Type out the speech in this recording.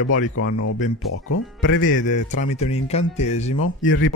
Diabolico hanno ben poco. Prevede tramite un incantesimo il